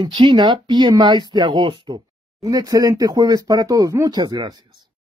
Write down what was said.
En China, PMIs de agosto. Un excelente jueves para todos. Muchas gracias.